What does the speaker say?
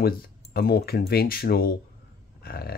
With a more conventional